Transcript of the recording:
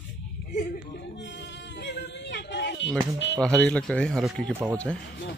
দেখেন পাহাড়ি এলাকায় আরো কি কি পাওয়া যায়।